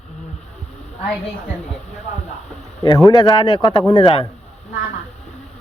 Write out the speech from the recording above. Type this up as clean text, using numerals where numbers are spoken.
এ হুনে যা নে, কথা হুনে যা। না না।